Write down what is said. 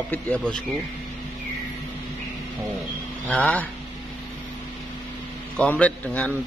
Profit ya bosku. Oh, ya. Komplit dengan